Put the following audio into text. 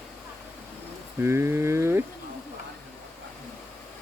เฮ้ย